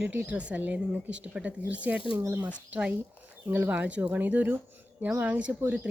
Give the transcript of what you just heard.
Quality ഡ്രസ്സല്ലേ? നിങ്ങൾക്ക് ഇഷ്ടപ്പെട്ട തീർച്ചയായിട്ടും നിങ്ങൾ മസ്റ്റായി നിങ്ങൾ വാങ്ങിച്ചു നോക്കണം. ഇതൊരു ഞാൻ വാങ്ങിച്ചപ്പോൾ ഒരു